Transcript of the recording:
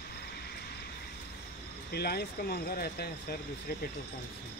रिलायंस का महंगा रहता है सर दूसरे पेट्रोल पंप से।